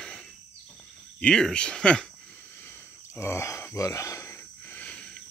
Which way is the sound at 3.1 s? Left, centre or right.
Left.